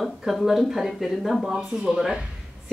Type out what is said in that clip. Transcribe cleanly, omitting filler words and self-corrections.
Kadınların taleplerinden bağımsız olarak.